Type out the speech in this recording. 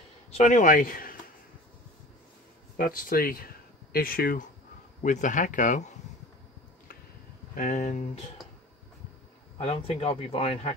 So anyway, that's the issue with the Hakko, and I don't think I'll be buying